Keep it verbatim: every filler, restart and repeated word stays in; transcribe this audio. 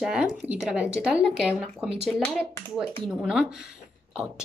C'è Hydra Vegetal, che è un'acqua micellare due in uno, ottima.